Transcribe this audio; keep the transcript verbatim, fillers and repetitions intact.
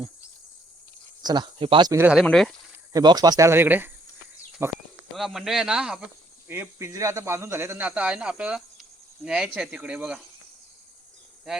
चला, हे पाच पिंजरे झाले मंडळी. हे बॉक्स पाच तयार झाले इकडे. बघ बघा मंडळी आहे ना, आपण हे पिंजरे आता बांधून झाले, त्यांना आता आहे ना आपल्याला न्यायचे आहे तिकडे. बघा. त्या.